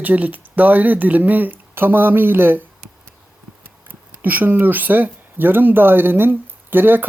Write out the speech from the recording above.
Derecelik daire dilimi tamamıyla düşünülürse yarım dairenin geriye